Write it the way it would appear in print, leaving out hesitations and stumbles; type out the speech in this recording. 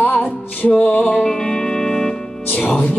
저.